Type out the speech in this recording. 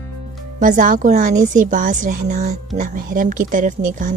मजाक उड़ाने से बाज रहना, नामहरम की तरफ निगाह।